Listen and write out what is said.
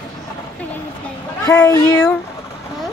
Hey, you.